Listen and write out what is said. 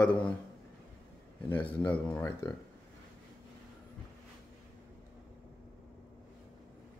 Another one, and there's another one right there.